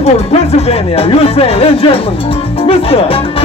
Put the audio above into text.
Pennsylvania, USA, ladies and gentlemen, Mr.